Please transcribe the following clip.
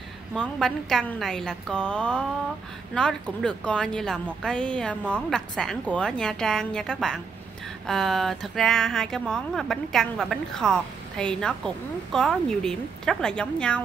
Món bánh căn này là nó cũng được coi như là một cái món đặc sản của Nha Trang nha các bạn. Thật ra hai cái món bánh căn và bánh khọt thì nó cũng có nhiều điểm rất là giống nhau.